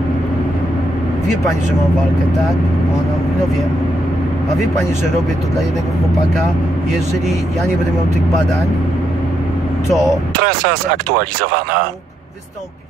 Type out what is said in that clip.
Wie pani, że mam walkę, tak? A ona mówi, no wiem. A wie pani, że robię to dla jednego chłopaka, jeżeli ja nie będę miał tych badań, to Trasa zaktualizowana. Mógł wystąpić.